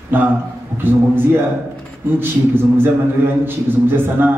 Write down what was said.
Na ukizungumzia nchi, ukizungumzia maendeleo ya nchi, ukizungumzia sanaa.